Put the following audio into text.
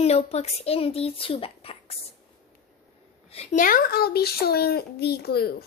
Notebooks in these two backpacks. Now I'll be showing the glue.